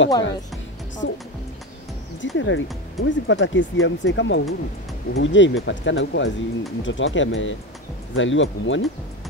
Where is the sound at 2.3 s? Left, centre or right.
Left.